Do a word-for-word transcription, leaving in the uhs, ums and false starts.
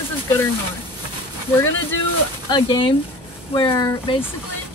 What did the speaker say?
This is good or not. We're gonna do a game where basically